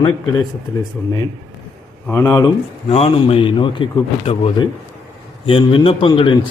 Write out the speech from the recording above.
மனக்கிலேசத்திலே சொன்னேன். ஆனாலும் நான் உம்மை நோக்கி கூப்பிட்ட போது என் விண்ணப்பங்களின்